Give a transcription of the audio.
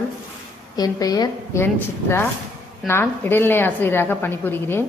என் பெயர் என். சித்ரா. நான் இடைநிலை ஆசிரியராக பணிபுரிகிறேன்.